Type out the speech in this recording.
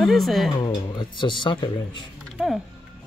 What is it? Oh, it's a socket wrench. Oh.